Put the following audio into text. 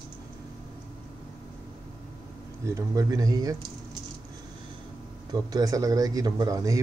ये नंबर भी नहीं है। तो अब तो ऐसा लग रहा है कि नंबर आने ही।